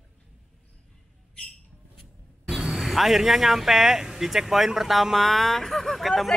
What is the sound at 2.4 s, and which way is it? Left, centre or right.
Vehicle, centre.